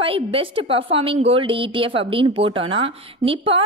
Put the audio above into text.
5 best performing gold ETF அப்படின்னு போட்டோம்னா நிப்பான்.